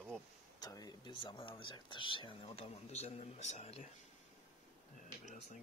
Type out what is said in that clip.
Bu tabii bir zaman alacaktır. Yani odamın düzenlenmesi hali. Birazdan.